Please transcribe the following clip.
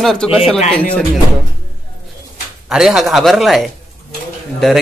तू कशाला टेन्शन घेतो? अरे, हा घाबरलाय, डर.